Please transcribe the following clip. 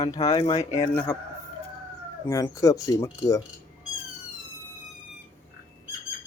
านท้ายไม้แอดนะครับ งานเคลือบสีมะเกลือ